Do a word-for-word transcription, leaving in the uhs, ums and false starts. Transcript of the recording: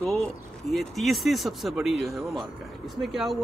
तो ये तीसरी सबसे बड़ी जो है वो मार्का है। इसमें क्या हुआ?